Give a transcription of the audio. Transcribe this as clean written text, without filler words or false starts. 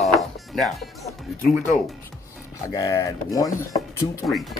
Now, we through with those. I got 1, 2, 3.